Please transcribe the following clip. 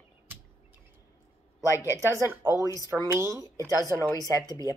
Like, it doesn't always, for me, it doesn't always have to be a